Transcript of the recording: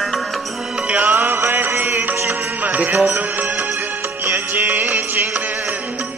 देखो।